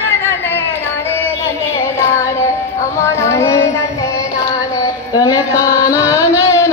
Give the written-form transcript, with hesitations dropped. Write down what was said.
நன்னே நானே நன்னே நானே அம்மா நானே நன்னே நானே. தனதானே.